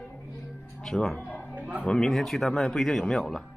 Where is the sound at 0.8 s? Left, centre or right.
Centre.